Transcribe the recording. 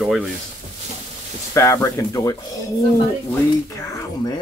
Doilies. It's fabric and doily. Holy cow, man.